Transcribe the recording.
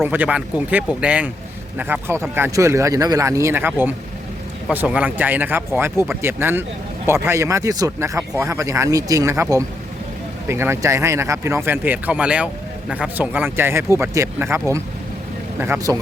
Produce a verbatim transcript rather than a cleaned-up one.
รงพยาบาลกรุงเทพปลวกแดงนะครับ เข้าทำการช่วยเหลืออยู่ณเวลานี้นะครับ ผม ก็ส่งกำลังใจนะครับ ขอให้ผู้บาดเจ็บนั้นปลอดภัยอย่างมากที่สุดนะครับ ขอให้ปาฏิหาริย์มีจริงนะครับ ผม เป็นกำลังใจให้นะครับ พี่น้องแฟนเพจเข้ามาแล้วนะครับ ส่งกำลังใจให้ผู้บาดเจ็บนะครับ ผม นะครับส่ง